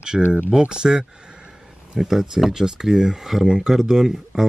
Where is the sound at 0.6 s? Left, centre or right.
Centre.